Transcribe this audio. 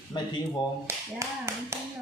ไม่ทิ้งผม ย่าไม่ทิ้ง。